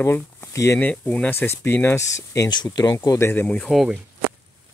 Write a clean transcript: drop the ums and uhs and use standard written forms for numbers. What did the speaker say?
Árbol tiene unas espinas en su tronco desde muy joven.